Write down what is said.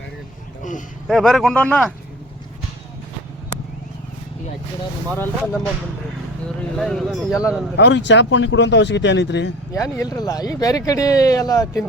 ಏ ಬರ್ರಿ ಗುಂಡಣ್ಣ. ಎಲ್ಲ ನಮ್ದು. ಅವ್ರಿಗೆ ಚಾ ಪಾಣಿ ಕೊಡುವಂಥ ಅವಶ್ಯಕತೆ ಏನೈತ್ರಿ? ಏನು ಇಲ್ರಲ್ಲ, ಈಗ ಬೇರೆ ಕಡೆ ಎಲ್ಲ ತಿಂಡಿ.